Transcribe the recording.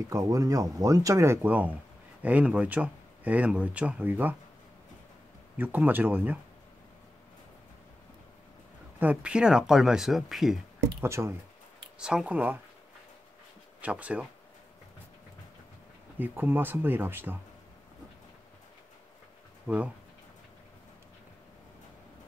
그러니까 O는요 원점이라 했고요. A는 뭐였죠? A는 뭐였죠? 여기가 6,0거든요. 그 다음에 P는 아까 얼마 했어요? P 아까 정의 3, 자 보세요. 2, 3분의 1 합시다. 뭐요?